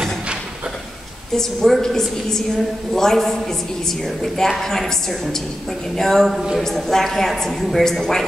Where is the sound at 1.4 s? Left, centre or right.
Centre.